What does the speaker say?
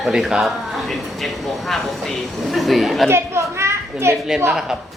สวัสดีครับ 7 บวก 5 บวก 4 สี่อัน 7 บวก 5 เล่นนั่นนะครับ